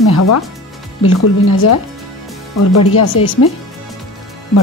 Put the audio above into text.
हवा बिल्कुल भी ना जाए और बढ़िया से इसमें।